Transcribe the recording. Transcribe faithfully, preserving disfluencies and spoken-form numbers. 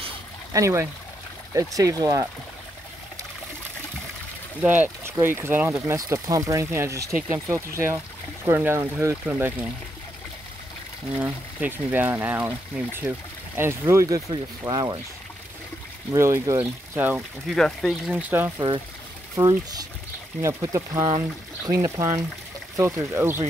Anyway, it saves a lot. That's great because I don't have to mess with the pump or anything. I just take them filters out, squirt them down with the hose, put them back in. You know, it takes me about an hour, maybe two. And it's really good for your flowers. Really good. So if you got figs and stuff or fruits, you know, put the pond, clean the pond filters over.